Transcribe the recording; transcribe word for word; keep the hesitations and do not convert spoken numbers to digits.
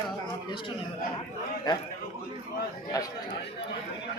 হ্যাঁ, আচ্ছা।